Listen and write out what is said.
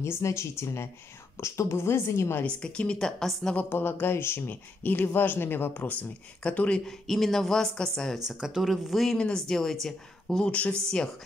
Незначительное, чтобы вы занимались какими-то основополагающими или важными вопросами, которые именно вас касаются, которые вы именно сделаете лучше всех.